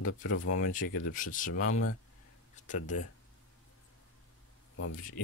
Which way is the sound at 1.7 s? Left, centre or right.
Left.